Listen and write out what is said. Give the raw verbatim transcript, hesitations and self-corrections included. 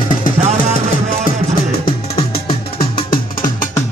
शाबाश भाई, बहुत अच्छे।